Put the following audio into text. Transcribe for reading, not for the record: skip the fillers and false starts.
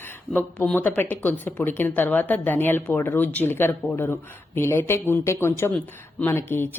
మూత పెట్టి కొంచెం ఉడికిన తర్వాత ధనియాల పౌడరు, జీలకర్ర పౌడరు, వీలైతే ఉంటే కొంచెం మనకి.